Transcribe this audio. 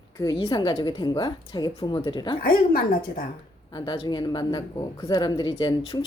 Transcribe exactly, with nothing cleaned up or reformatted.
그 이산 가족이 된 거야? 자기 부모들이랑? 아이고 만났지 다. 아, 나중에는 만났고 그 사람들이 이제는 충.